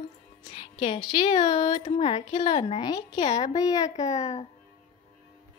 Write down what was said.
कैसे हो? तुम्हारा खिलौना है क्या भैया का?